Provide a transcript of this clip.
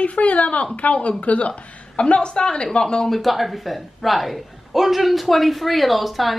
Three of them out and count them, because I'm not starting it without knowing we've got everything. Right, 123 of those tiny.